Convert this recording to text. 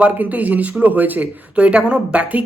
কিন্তু এই জিনিসগুলো হয়েছে। তো এটা কোনো ব্যথিক।